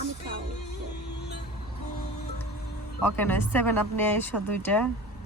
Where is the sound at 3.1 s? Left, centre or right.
Centre.